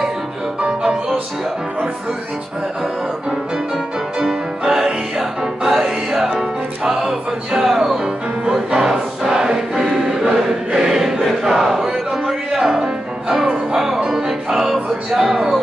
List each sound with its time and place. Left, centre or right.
4.2 s music: centre
9.3 s choir: centre
10.7 s a sound: centre
13.7 s music: centre